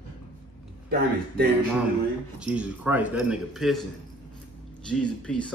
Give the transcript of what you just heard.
Diamonds dancing in the rain. Jesus Christ, that nigga pissing. Jesus peace.